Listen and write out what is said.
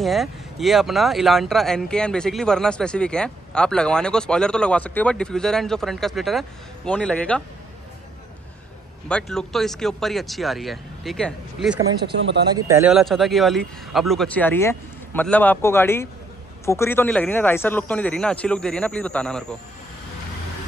है, ये अपना Elantra NK and basically Verna specific है। आप लगवाने को स्पॉइलर तो लगवा सकते हो, but diffuser and जो फ्रंट का स्प्लिटर है वो नहीं लगेगा। बट लुक तो इसके ऊपर ही अच्छी आ रही है, ठीक है। Please comment section में बताना कि पहले वाला अच्छा था कि ये वाली अब लुक अच्छी आ रही है। मतलब आपको गाड़ी फुकरी तो नहीं लग रही ना, राइसर लुक तो नहीं दे रही ना, अच्छी लुक दे रही है ना, प्लीज़ बताना मेरे को।